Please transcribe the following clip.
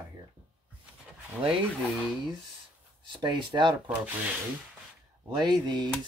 Here. Lay these spaced out appropriately. Lay these.